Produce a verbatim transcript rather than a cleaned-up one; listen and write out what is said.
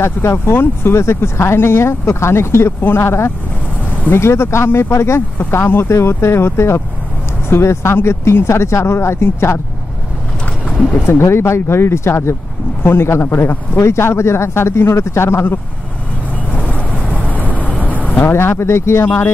आ चुका है फ़ोन, सुबह से कुछ खाए नहीं है तो खाने के लिए फ़ोन आ रहा है। निकले तो काम में ही पड़ गए, तो काम होते होते होते अब सुबह शाम के तीन साढ़े चार हो रहा, I think चार। एक घड़ी भाई घड़ी डिस्चार्ज है, फ़ोन निकालना पड़ेगा। वही चार बजे रहा है, साढ़े तीन हो रहे तो चार मान लो। और यहाँ पे देखिए हमारे।